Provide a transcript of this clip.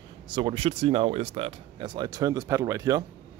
So what we should see now is that as I turn this paddle right here,